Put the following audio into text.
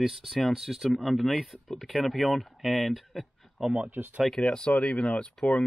This sound system underneath, put the canopy on, and I might just take it outside even though it's pouring.